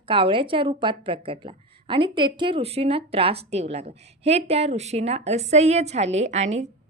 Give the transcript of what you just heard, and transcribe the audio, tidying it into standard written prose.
कावळ्याच्या रूपात प्रकटला आणि तेथे ऋषींना त्रास देऊ लागला. हे त्या ऋषींना असह्य झाले आणि.